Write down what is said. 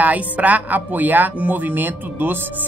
para apoiar o movimento dos